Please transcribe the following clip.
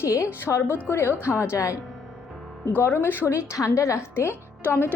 শরবত করেও খাওয়া যায়। গরমে শরীর ঠান্ডা রাখতে টমেটো।